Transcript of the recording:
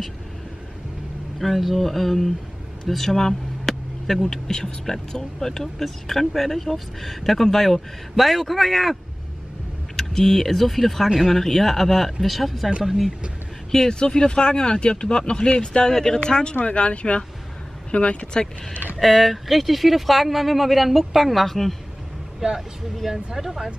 Also, das ist schon mal sehr gut. Ich hoffe, es bleibt so, Leute, bis ich krank werde. Ich hoffe es. Da kommt Vaio. Vaio, komm mal her! Die so viele Fragen immer nach ihr, aber wir schaffen es einfach nie. Hier ist so viele Fragen immer nach dir, ob du überhaupt noch lebst. Da hat ihre Zahnspange gar nicht mehr. Hab ich noch gar nicht gezeigt. Richtig viele Fragen, wann wir mal wieder einen Mukbang machen. Ja, ich will die ganze Zeit doch eins.